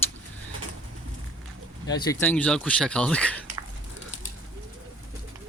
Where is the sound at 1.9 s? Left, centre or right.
Centre.